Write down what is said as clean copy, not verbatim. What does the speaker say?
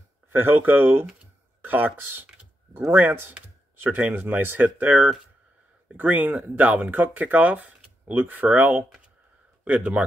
Fehoko, Cox, Grant. Surtain is a nice hit there. Green, Dalvin Cook kickoff. Luke Farrell. We had DeMarco.